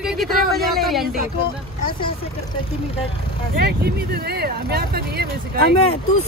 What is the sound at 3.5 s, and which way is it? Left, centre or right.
Speech, right.